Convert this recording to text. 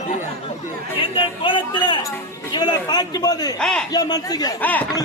இந்த கோலத்துல இவளை பார்க்கும்போது என் மனசுக்கு.